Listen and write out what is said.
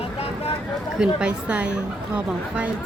ขึ้นไปใส่ท่อบั้งไฟ